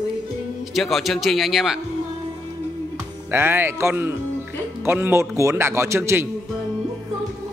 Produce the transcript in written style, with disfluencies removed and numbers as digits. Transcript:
Chưa có chương trình anh em ạ. Đấy, con một cuốn đã có chương trình.